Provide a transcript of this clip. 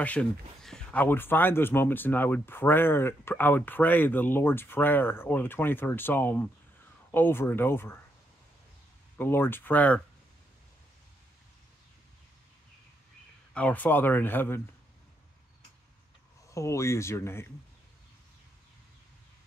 I would find those moments and I would pray the Lord's Prayer or the 23rd Psalm over and over. The Lord's Prayer. Our Father in heaven, holy is your name.